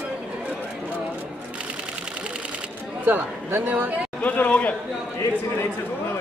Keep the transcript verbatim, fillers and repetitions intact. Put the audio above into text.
चला, धन्यवाद. चलो चलो, हो गया. एक सेकंड, एक सेकंड.